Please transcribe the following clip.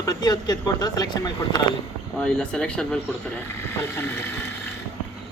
ಪ್ರತಿ ಹೊತ್ತಿಗೆ ಎತ್ತು ಕೊಡ್ತಾರೆ, ಸೆಲೆಕ್ಷನ್ ಮೇಲೆ ಕೊಡ್ತಾರೆ ಅಲ್ಲಿ? ಇಲ್ಲ, ಸೆಲೆಕ್ಷನ್ ಮೇಲೆ ಕೊಡ್ತಾರೆ. ಸೆಲೆಕ್ಷನ್ ಮೇಲೆ.